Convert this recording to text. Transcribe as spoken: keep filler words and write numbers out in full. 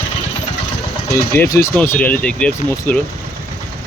Grapes తీసుకొని వస్తారు. అయితే గ్రేప్స్ మోస్తారు.